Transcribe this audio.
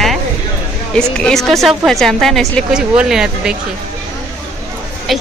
इसको सब पहचानता है ना, इसलिए कुछ बोल नहीं रहा था। देखिए।